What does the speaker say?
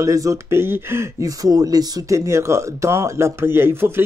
Les autres pays, il faut les soutenir dans la prière. Il faut